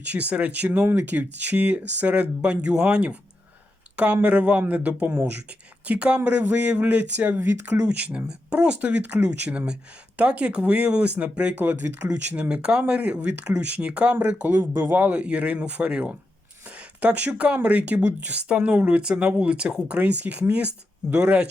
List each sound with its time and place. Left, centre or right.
0.0 s speech: centre